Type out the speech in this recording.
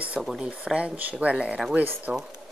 Con il French, quello era questo?